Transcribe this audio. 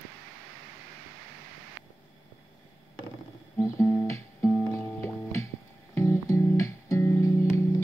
(no speech)